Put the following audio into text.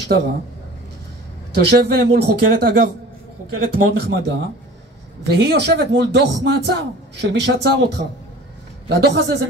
משטרה, אתה יושב מול חוקרת, אגב, חוקרת מאוד נחמדה, והיא יושבת מול דוח מעצר של מי שעצר אותך. והדוח הזה זה